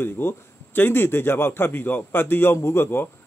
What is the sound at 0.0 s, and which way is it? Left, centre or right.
A man's voice, left.